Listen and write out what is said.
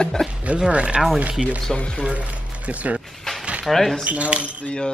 Those are an Allen key of some sort. Yes, sir. All right. I guess now is the